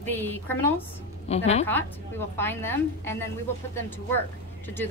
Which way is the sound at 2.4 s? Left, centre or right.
Centre.